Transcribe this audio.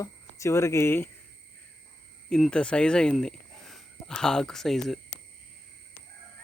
చివరికి ఇంత సైజు అయింది, ఆకు సైజు.